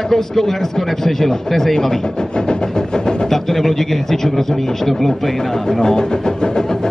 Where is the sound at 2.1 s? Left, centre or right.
Left.